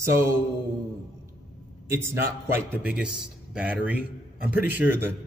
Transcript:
So it's not quite the biggest battery. I'm pretty sure the